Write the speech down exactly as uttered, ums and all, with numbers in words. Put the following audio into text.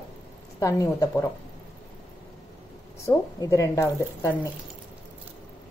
தண்ணி ஊற்ற போகிறோம். ஸோ இது ரெண்டாவது தண்ணி.